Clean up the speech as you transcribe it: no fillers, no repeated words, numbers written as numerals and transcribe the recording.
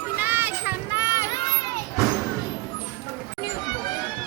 নাই।